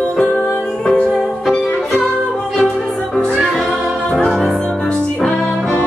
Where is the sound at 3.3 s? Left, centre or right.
Centre.